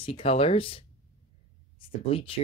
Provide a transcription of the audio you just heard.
Colors. It's the Bleachery